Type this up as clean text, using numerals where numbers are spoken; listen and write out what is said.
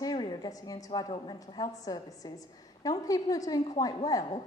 Getting into adult mental health services. Young people who are doing quite well.